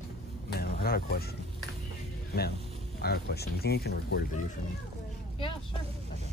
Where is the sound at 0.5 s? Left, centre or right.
Left.